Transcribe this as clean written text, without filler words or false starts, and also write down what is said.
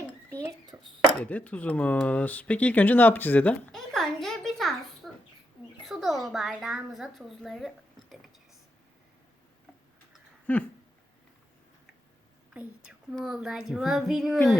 Bir tuz. Ve de tuzumuz. Peki ilk önce ne yapacağız Eda? İlk önce bir tane su dolu bardağımıza tuzları dökeceğiz. Ay, çok mu oldu acaba bilmiyorum.